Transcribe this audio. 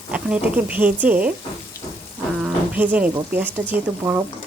এখন এটাকে ভেজে ভেজে নেব। পেঁয়াজটা যেহেতু বড়।